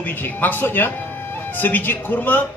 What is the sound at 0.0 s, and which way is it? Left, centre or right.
A man's voice, left.